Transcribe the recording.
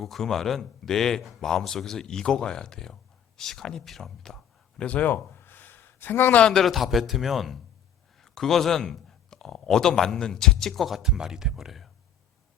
그 말은 내 마음속에서 익어가야 돼요. 시간이 필요합니다. 그래서요, 생각나는 대로 다 뱉으면 그것은 얻어맞는 채찍과 같은 말이 돼버려요.